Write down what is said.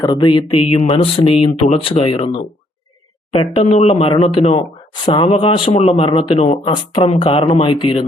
ഹൃദയത്തെയും മനസ്സിനെയും തുളച്ചു കയറുന്നു. പെട്ടെന്നുള്ള മരണത്തിനോ സാവകാശമുള്ള മരണത്തിനോ അസ്ത്രം കാരണമായിത്തീരുന്നു.